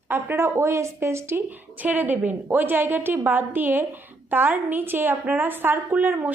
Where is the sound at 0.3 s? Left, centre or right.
Right.